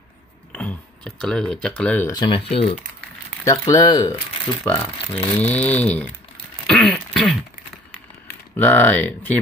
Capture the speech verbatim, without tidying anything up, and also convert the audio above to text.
จักเลอร์จักเลอร์ใช่ไหมชื่อ จักเลอร์หรือเปล่านี่ ได้ที่